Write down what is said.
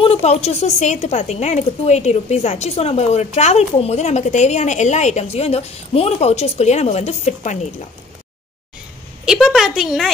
3 பவுச்சஸும் சேர்த்து பார்த்தீங்கன்னா எனக்கு 280 ருபீஸ் ஆச்சு. ஸோ நம்ம ஒரு ட்ராவல் போகும்போது நமக்கு தேவையான எல்லா ஐட்டம்ஸையும் இந்த 3 பவுச்சஸ்குள்ளேயே நம்ம வந்து ஃபிட் பண்ணிடலாம். இப்போ பார்த்தீங்கன்னா